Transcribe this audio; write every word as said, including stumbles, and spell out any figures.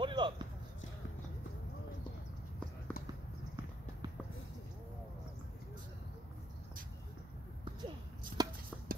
Forty love.